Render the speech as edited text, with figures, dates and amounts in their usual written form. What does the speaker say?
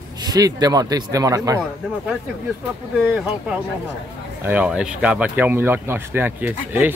Se demora, tem que demorar. Demora 45 dias para poder voltar ao normal. Aí, ó, esse cabo aqui é o melhor que nós temos aqui.